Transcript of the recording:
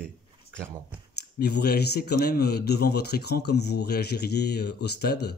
Clairement. Mais vous réagissez quand même devant votre écran comme vous réagiriez au stade.